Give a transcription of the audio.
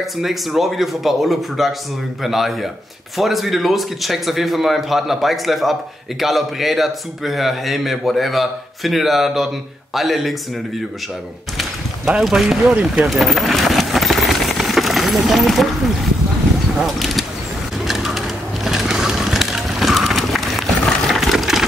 Zum nächsten Raw-Video von Paolo Productions auf dem Kanal hier. Bevor das Video losgeht, checkt auf jeden Fall mal meinen Partner Bikeslife ab. Egal ob Räder, Zubehör, Helme, whatever, findet ihr da dort alle Links in der Videobeschreibung. War auch bei Junioren fährt er, ne? Ah.